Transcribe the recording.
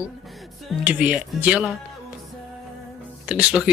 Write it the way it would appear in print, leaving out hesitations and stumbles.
Dvě dělat. Tady jsou takový.